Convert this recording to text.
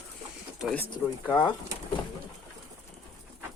To jest trójka.